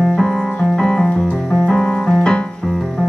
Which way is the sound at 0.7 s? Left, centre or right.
Centre.